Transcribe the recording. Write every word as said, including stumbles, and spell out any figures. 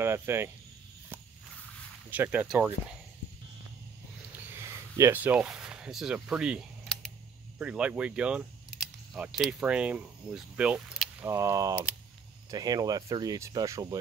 Of that thing. Check that target. Yeah, so this is a pretty, pretty lightweight gun. Uh, K-frame was built uh, to handle that thirty-eight special, but